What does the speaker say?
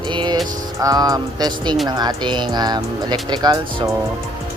Is testing ng ating electrical. So,